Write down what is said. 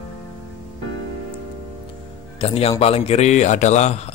Dan yang paling kiri adalah